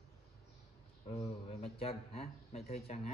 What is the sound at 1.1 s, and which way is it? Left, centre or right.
Speech, left.